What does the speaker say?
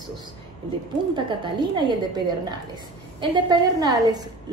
El de Punta Catalina y el de Pedernales. El de Pedernales.